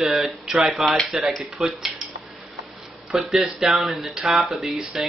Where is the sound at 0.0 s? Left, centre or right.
Centre.